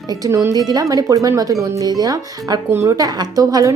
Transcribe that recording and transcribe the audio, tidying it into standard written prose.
একটু নুন দিয়ে দিলাম, মানে পরিমাণ মতো নুন দিয়ে দিলাম। আর কুমড়োটা এত ভালো।